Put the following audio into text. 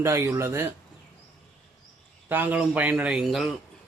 உண்டாகியுள்ளது. தாங்களும் பயனடையுங்கள்.